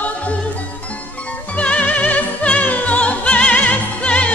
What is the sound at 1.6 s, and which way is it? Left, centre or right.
Opera, left.